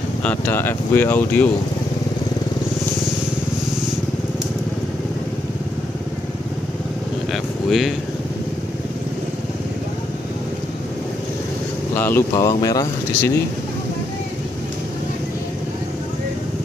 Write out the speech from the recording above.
Ada FW Audio. FW. Lalu bawang merah di sini.